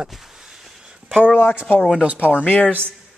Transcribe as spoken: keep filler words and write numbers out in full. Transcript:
Power locks, power windows, power mirrors.